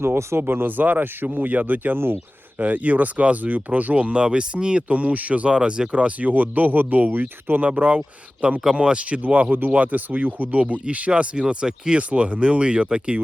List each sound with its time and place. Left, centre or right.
0.3 s speech: right
7.7 s speech: right
10.6 s speech: right